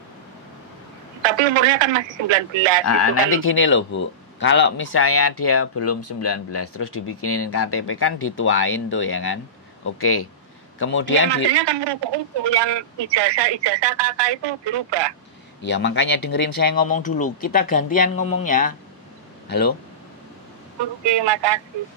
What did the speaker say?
Tapi umurnya kan masih 19. itu Ah, nanti kan. Gini loh, Bu. Kalau misalnya dia belum 19 terus dibikinin KTP kan dituain tuh ya kan. Oke. Kemudian Ya, maksudnya kan merubah itu yang ijazah-ijazah KK itu dirubah. Ya makanya dengerin saya ngomong dulu. Kita gantian ngomongnya. Halo? Oke, makasih.